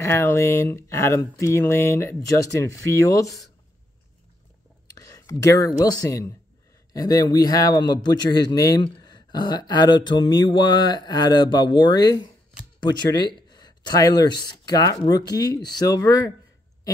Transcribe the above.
Allen, Adam Thielen, Justin Fields, Garrett Wilson. And then we have, I'm going to butcher his name, Adetomiwa Adebawore. Butchered it. Tyler Scott, rookie, silver.